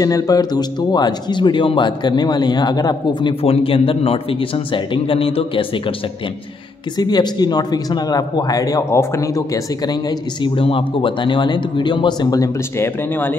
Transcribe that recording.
Channel पर। दोस्तों आज की इस वीडियो में बात करने वाले हैं, अगर आपको अपने फ़ोन के अंदर नोटिफिकेशन सेटिंग करनी है तो कैसे कर सकते हैं। किसी भी ऐप्स की नोटिफिकेशन अगर आपको हाइड या ऑफ करनी है तो कैसे करेंगे, इसी वीडियो में आपको बताने वाले हैं। तो वीडियो में बहुत simple simple step रहने वाले।